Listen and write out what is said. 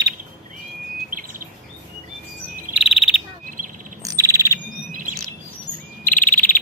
(no speech)